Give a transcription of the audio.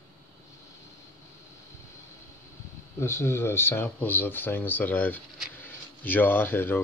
This is samples of things that I've jotted